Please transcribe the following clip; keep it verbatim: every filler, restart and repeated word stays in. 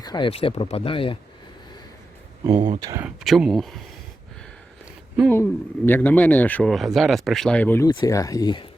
Все пропадає. От. Чому? Ну, як на мене, що зараз прийшла еволюція і.